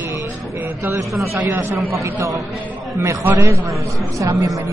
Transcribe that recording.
Todo esto nos ayuda a ser un poquito mejores, pues serán bienvenidos.